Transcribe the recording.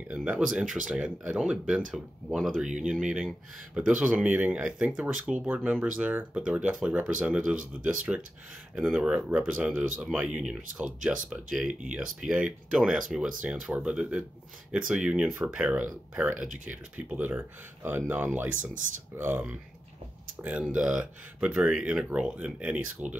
And that was interesting. I'd only been to one other union meeting, but this was a meeting, I think there were school board members there, but there were definitely representatives of the district, and then there were representatives of my union, which is called JESPA, Jespa. Don't ask me what it stands for, but it's a union for para educators, people that are non-licensed, but very integral in any school district.